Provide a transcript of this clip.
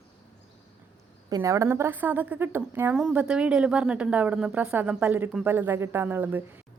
പിന്നെ അവിടെ നിന്ന് പ്രസാദമൊക്കെ കിട്ടും. ഞാൻ മുമ്പത്തെ വീഡിയോയിൽ പറഞ്ഞിട്ടുണ്ട് അവിടെ നിന്ന് പ്രസാദം പലർക്കും പലതാ കിട്ടാന്നുള്ളത്.